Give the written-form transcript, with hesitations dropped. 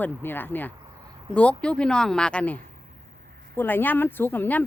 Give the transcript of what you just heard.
พิ่นนี่ล่ะเนี่ย ดกอยู่พี่น้องหมากอันนี้ พุ่นละยามมันสุกยาม